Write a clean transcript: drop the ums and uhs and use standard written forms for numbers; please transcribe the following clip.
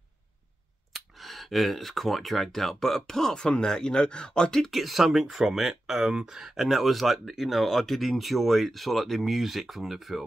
It's quite dragged out. But apart from that, you know, I did get something from it, and that was like, you know, I did enjoy sort of like the music from the film.